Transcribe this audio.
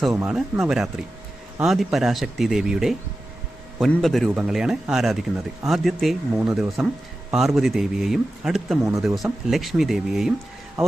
ഉത്സവമാണ് നവരാത്രി. ആദിപരാശക്തി ദേവിയുടെ 9 രൂപങ്ങളെയാണ് ആരാധിക്കുന്നത്. ആദ്യത്തെ 3 ദിവസം പാർവതി ദേവിയെയും അടുത്ത 3 ദിവസം ലക്ഷ്മി ദേവിയെയും.